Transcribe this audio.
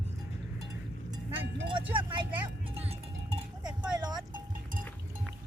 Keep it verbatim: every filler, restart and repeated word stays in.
นั่นลุงเอาเชือกมาอีกแล้ว แต่ค่อยร้อน